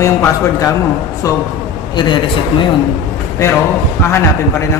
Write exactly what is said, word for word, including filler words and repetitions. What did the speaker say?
Yung password ka mo. So, i-reset mo yun. Pero, hahanapin pa rin ng